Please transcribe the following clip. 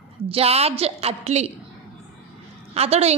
George Atlee. అతడు.